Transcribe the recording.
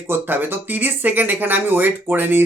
করতে হবে। তো 30 সেকেন্ড এখানে আমি ওয়েট করে নিই।